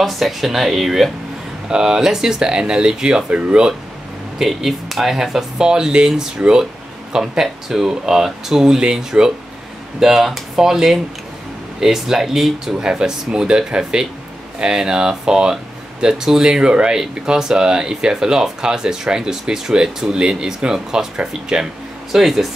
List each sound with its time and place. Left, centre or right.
0.0 s speech: centre
1.7 s speech: centre
4.4 s speech: centre
22.1 s speech: centre